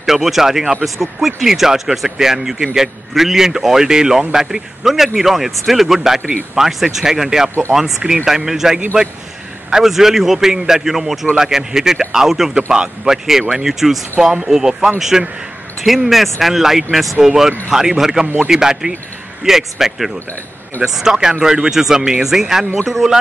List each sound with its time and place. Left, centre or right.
0.0 s speech: centre
12.5 s speech: centre